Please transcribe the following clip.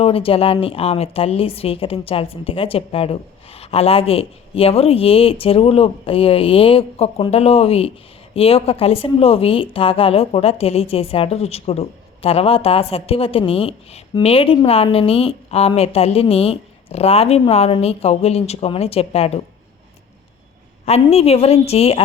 జలాన్ని ఆమె తల్లి స్వీకరించాల్సిందిగా చెప్పాడు. అలాగే ఎవరు ఏ చెరువులో, ఏ ఒక్క కుండలోవి, ఏ ఒక్క కలశంలోవి తాగాలో కూడా తెలియజేశాడు రుచికుడు. తర్వాత సత్యవతిని మేడి మ్రానుని, ఆమె తల్లిని రావి మ్రానుని కౌగిలించుకోమని చెప్పాడు. అన్నీ వివరించి.